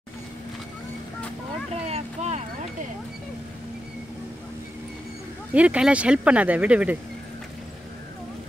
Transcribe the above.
இரு கைலாஷ், ஹெல்ப் பண்ணாத, விடு விடு.